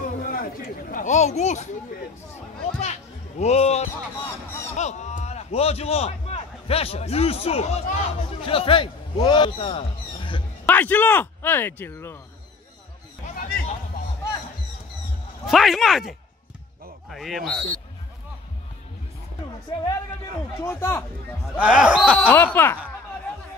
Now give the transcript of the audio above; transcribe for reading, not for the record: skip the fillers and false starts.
Ó, Augusto! Boa! Boa, Dilon! Fecha! Isso! Tira frente! Boa! Vai, Dilon! Ai, Dilon! Faz, Made! Aí, mano. Acelera, Gabiru! Chuta! Opa!